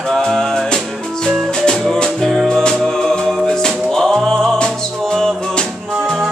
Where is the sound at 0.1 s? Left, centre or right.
Centre.